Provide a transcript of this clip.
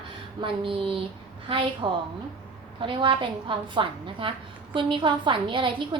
มันมีไพ่ของเขาเรียกว่าเป็นความฝันนะคะ คุณมีความฝันมีอะไรที่คุณ